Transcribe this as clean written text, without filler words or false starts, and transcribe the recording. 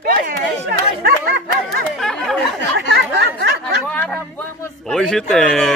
Agora vamos. Hoje tem.